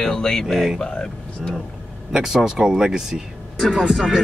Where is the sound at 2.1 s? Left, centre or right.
Centre.